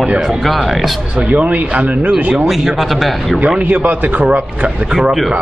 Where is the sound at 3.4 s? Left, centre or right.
Right.